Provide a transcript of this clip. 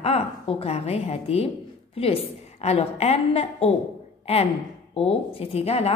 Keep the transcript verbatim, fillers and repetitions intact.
A au carré هذه plus alors M O M O c'est égal.